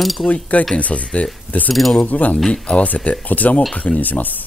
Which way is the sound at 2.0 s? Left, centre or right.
Left.